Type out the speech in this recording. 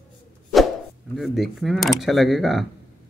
जो देखने में अच्छा लगेगा।